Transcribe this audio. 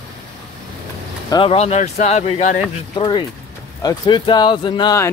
Over on their side, we got engine 3, a 2009.